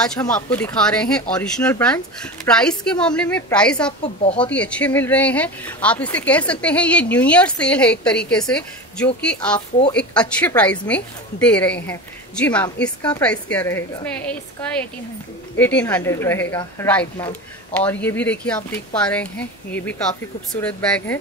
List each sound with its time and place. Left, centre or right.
0.0 s speech: centre
4.0 s speech: centre
4.4 s speech: centre